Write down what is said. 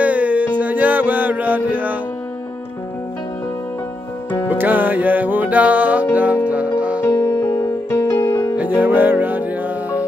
Sɛ nyɛ w'Awurade a, woka yɛn ho daadaa. Ɛnyɛ w'Awurade a.